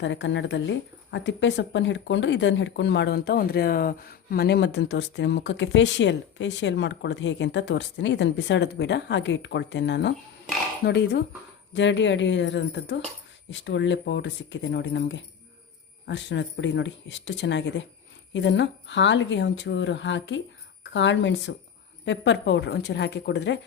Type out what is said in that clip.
ಕನ್ನಡದಲ್ಲಿ. ಆ ತಿಪ್ಪೆ ಸೊಪ್ಪನ್ನು ಹಿಡ್ಕೊಂಡು ಇದನ್ನು ಹಿಡ್ಕೊಂಡು ಮಾಡುವಂಥ ಒಂದು ಮನೆ ಮದ್ದನ್ನು ತೋರಿಸ್ತೀನಿ. ಮುಖಕ್ಕೆ ಫೇಶಿಯಲ್ ಮಾಡ್ಕೊಳ್ಳೋದು ಹೇಗೆ ಅಂತ ತೋರಿಸ್ತೀನಿ. ಇದನ್ನು ಬಿಸಾಡೋದು ಬೇಡ, ಹಾಗೆ ಇಟ್ಕೊಳ್ತೇನೆ ನಾನು. ನೋಡಿ, ಇದು ಜರಡಿ ಅಡಿ ಇರೋಂಥದ್ದು ಎಷ್ಟು ಒಳ್ಳೆ ಪೌಡ್ರ್ ಸಿಕ್ಕಿದೆ ನೋಡಿ ನಮಗೆ. ಅರಿಶಿಣದ ಪುಡಿ ನೋಡಿ ಎಷ್ಟು ಚೆನ್ನಾಗಿದೆ. ಇದನ್ನು ಹಾಲಿಗೆ ಒಂಚೂರು ಹಾಕಿ, ಕಾಳುಮೆಣಸು, ಪೆಪ್ಪರ್ ಪೌಡ್ರ್ ಒಂಚೂರು ಹಾಕಿ ಕುಡಿದ್ರೆ.